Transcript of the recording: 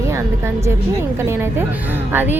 అందుకని చెప్పి ఇంకా నేనైతే అది.